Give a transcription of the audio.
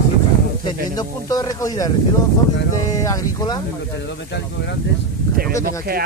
Teniendo punto de recogida de residuos de agrícolas, El contenedor metálico grandes. Tenemos que.